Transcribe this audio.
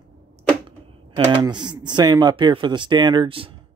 And same up here for the standards.